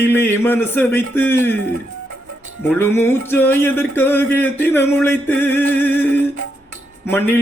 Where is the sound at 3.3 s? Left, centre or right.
Centre.